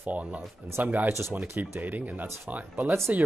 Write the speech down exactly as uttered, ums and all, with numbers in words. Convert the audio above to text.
Fall in love. And some guys just want to keep dating, and that's fine. But let's say you're